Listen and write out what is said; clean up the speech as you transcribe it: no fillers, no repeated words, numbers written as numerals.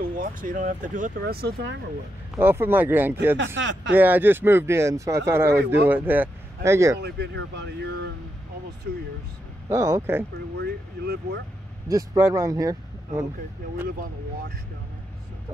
Walk so you don't have to do it the rest of the time, or what? Oh, for my grandkids. Yeah, I just moved in, so I thought I would do it. Yeah. Thank you. I've only been here about a year and almost 2 years. Oh, okay. Where you live? Where? Just right around here. Oh, okay. Yeah, we live on the wash down there. So.